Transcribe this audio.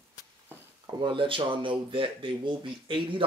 I want to let y'all know that they will be $80.